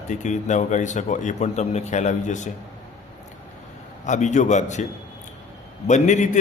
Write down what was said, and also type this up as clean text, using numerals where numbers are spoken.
કેવી રીતના વગાડી શકો એ પણ તમને ખ્યાલ આવી જશે. આ બીજો ભાગ છે. બંને રીતે.